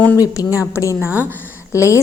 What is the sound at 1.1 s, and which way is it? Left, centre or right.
Speech, right.